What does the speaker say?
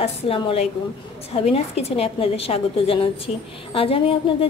আসসালামু আলাইকুম, সাবিনাস কিচেনে আপনাদের স্বাগত জানাচ্ছি। আজ আমি আপনাদের